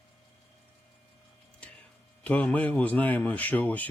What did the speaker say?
То ми узнаємо, що у